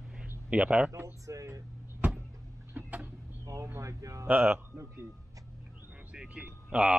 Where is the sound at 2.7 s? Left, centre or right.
Right.